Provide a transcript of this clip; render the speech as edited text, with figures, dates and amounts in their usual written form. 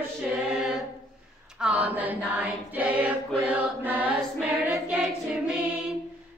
On the ninth day of Quiltmas, Meredith gave to me.